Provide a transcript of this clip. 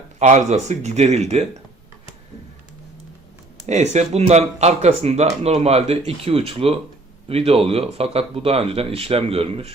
Arızası giderildi. Neyse, bunların arkasında normalde iki uçlu vida oluyor. Fakat bu daha önceden işlem görmüş.